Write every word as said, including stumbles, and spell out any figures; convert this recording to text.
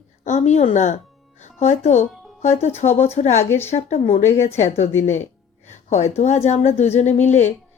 আমিও না। হয়তো হয়তো ছ বছর আগের সাপটা মরে গেছে এতদিনে। হয়তো আজ আমরা দুজনে মিলে।